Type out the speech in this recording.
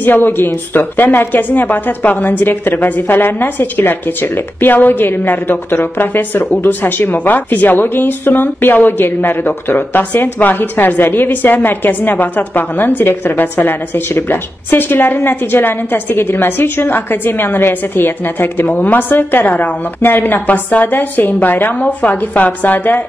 Fiziologiya İnstitutu və Mərkəzi Nəbatat Bağının direktoru vəzifələrinə seçkilər keçirilib. Biologiya elmləri doktoru professor Ulduz Həşimova Fiziologiya İnstitutunun, biologiya elmləri doktoru dosent Vahid Fərzəliyev isə Mərkəzi Nəbatat Bağının direktoru vəzifələrinə seçiliblər. Seçkilərin nəticələrinin təsdiq edilməsi üçün Akademiyanın rəyasət heyətinə təqdim olunması qərarı alınıb. Nərmin Abbaszadə, Hüseyn Bayramov, Vaqif Vahabzadə,